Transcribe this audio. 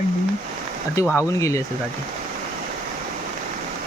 अरे, ती वाहून गेली असेल काठी.